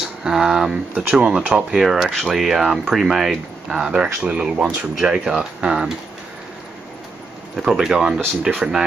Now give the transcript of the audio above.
The two on the top here are actually pre-made. They're actually little ones from Jaycar. They probably go under some different